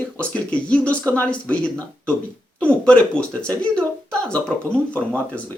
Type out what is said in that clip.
Оскільки їх досконалість вигідна тобі. Тому перепости це відео та запропонуй формувати звичку.